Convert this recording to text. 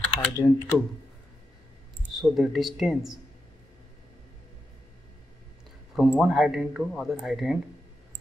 Hydrant 2. So the distance from one hydrant to other hydrant.